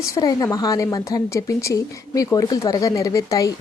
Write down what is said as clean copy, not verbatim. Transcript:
ఈశ్వరాయ నమః అనే మంత్రాన్ని జపించి మీ కోరికలు త్వరగా నెరవేరుతాయి.